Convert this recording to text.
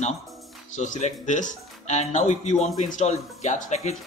Now, so select this, and now if you want to install GApps package